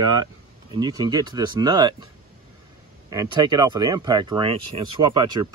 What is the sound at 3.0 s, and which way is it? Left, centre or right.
Speech, centre.